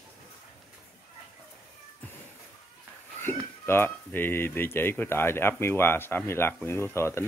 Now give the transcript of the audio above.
Đó thì địa chỉ của trại là ấp Mỹ Hòa, xã Mỹ Lạc, huyện Thủ Thừa, tỉnh.